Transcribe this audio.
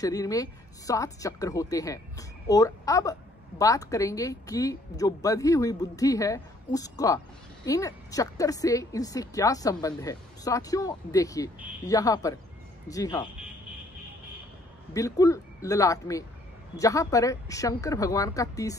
शरीर में 7 चक्र होते हैं। और अब बात करेंगे कि जो बढ़ी हुई बुद्धि है उसका इन चक्र से इनसे क्या संबंध है। साथियों देखिए यहाँ पर, जी हाँ, बिल्कुल ललाट में जहां पर शंकर भगवान का तीसरा